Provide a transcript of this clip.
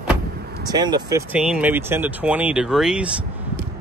10 to 15, maybe 10 to 20 degrees.